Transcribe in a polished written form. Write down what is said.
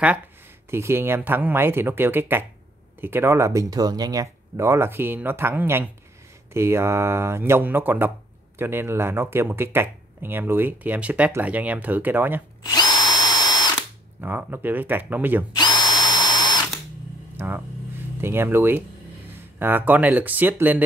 Khác thì khi anh em thắng máy thì nó kêu cái cạch, thì cái đó là bình thường nha anh em. Đó là khi nó thắng nhanh thì nhông nó còn đập cho nên là nó kêu một cái cạch, anh em lưu ý. Thì em sẽ test lại cho anh em thử cái đó nhé. Đó, nó kêu cái cạch nó mới dừng. Đó, thì anh em lưu ý. Con này lực siết lên.